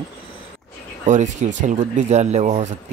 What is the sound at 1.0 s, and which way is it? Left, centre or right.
Speech, right.